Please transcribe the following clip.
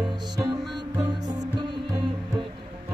(no speech)